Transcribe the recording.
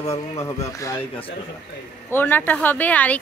ওড়নাটা হবে আরি।